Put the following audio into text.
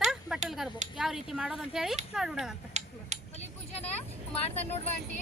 ಬಟ್ಟಲ್ ಕಡುಬು ಯಾವ ರೀತಿ ಮಾಡೋದಂತ ಹೇಳಿ ನೋಡ್ಬಿಡೋಣಂತ. ಒಲಿ ಪೂಜೆನ ಮಾಡ್ತಾನೆ ನೋಡ್ವಾ ಆಂಟಿ.